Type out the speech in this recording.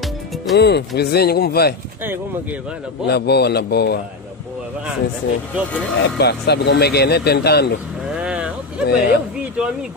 Vizinho, como vai? Ei, como que vai? Na boa? Na boa, na boa. Ah, na boa. Ah, sim, sim. Job, né? Epa, sabe como é que é, né? Tentando. Ah, ok. É. Eu vi teu amigo.